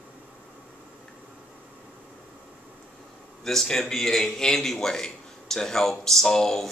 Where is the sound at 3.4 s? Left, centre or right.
Centre.